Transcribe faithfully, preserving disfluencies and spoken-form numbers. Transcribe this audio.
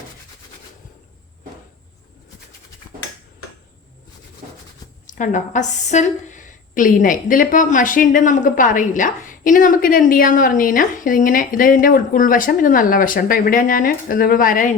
കണ്ടോ, അസൽ ക്ലീനായി. ഇതിലിപ്പോൾ മഷി ഉണ്ട് നമുക്ക് പറയില്ല. ഇനി നമുക്കിത് എന്ത് ചെയ്യാന്ന് പറഞ്ഞു കഴിഞ്ഞാൽ ഇതിങ്ങനെ, ഇതിന്റെ ഉൾവശം, ഇത് നല്ല വശം കേട്ടോ. ഇവിടെ ഞാൻ ഇത് വര.